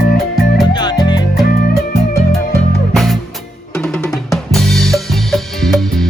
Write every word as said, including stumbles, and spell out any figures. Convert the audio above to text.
สุดยอดดี.